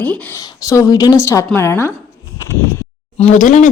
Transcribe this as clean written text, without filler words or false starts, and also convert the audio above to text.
So ವಿಡಿಯೋನ start ಮಾಡೋಣ. ಮೊದಲನೇ.